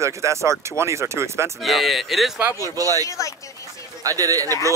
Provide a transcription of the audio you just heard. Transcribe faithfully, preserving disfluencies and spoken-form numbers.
Because S R twenties are too expensive now. Yeah, yeah, it is popular, but like, I did it and it blew.